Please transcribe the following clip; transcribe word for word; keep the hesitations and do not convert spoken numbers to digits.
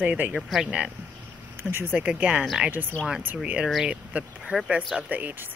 Say that you're pregnant. And she was like, again, I just want to reiterate the purpose of the H C.